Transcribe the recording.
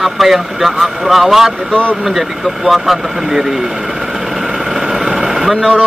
Apa yang sudah aku rawat itu menjadi kepuasan tersendiri. Menurut